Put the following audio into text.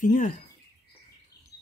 Finger.